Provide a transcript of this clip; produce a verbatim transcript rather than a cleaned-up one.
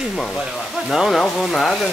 Irmão. Bora lá, bora. Não, não, vou nada.